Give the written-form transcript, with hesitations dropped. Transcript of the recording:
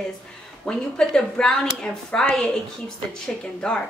When you put the browning and fry it, it keeps the chicken dark.